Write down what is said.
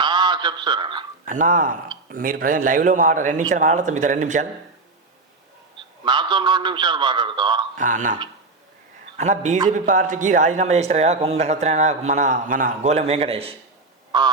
చెప్పు సార్. అన్న, మీరు ప్రజెంట్ లైవ్లో 2 నిమిషాలు మాట్లాడతాం మీతో, 2 నిమిషాలు. నాతో 2 నిమిషాలు మాట్లాడతావా? అన్న, బీజేపీ పార్టీకి రాజీనామా చేశారు కదా కొంగ సత్యనారాయణ, మన గోలెం వెంకటేష్.